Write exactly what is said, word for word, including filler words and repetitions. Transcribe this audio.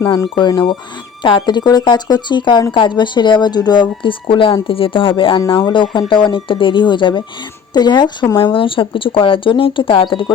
স্নান করে নেবো। তাড়াতাড়ি করে কাজ করছি, কারণ কাজ বাজ সেরে আবার জুডোবাবুকে স্কুলে আনতে যেতে হবে, আর না হলে ওখানটাও অনেকটা দেরি হয়ে যাবে। তো যাই হোক, সময় মতন সব কিছু করার জন্য একটু তাড়াতাড়ি করে।